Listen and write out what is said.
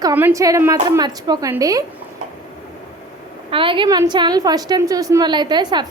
Comment చేయడం మాత్రం మర్చిపోకండి. అలాగే మన channel first time చూసిన వాళ్ళైతే.